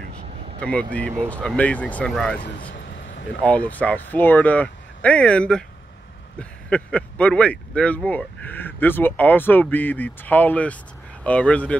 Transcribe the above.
Some of the most amazing sunrises in all of South Florida. And, but wait, there's more. This will also be the tallest residential.